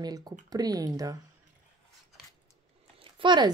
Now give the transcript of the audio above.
Mi-l cuprindă. Fără.